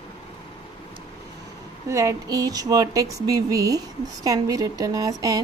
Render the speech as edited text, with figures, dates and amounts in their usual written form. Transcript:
Let each vertex be V. This can be written as n.